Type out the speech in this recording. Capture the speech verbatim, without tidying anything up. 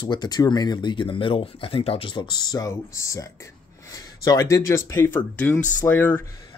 With the two remaining League in the middle. I think that'll just look so sick. So I did just pay for Doomslayer.